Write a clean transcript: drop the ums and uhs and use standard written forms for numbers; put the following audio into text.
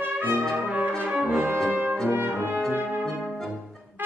(no speech)